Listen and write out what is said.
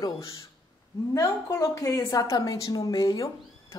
Frouxo. Não coloquei exatamente no meio, tá